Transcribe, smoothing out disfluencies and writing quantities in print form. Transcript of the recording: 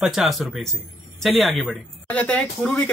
50 रुपए से। चलिए आगे बढ़े, आ जाते हैं कुरुवी।